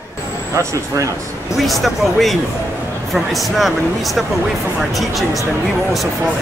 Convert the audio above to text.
Actually, it's very nice. We step away from Islam and we step away from our teachings, then we will also fall.